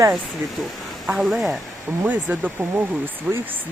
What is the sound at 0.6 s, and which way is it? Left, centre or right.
Speech, centre.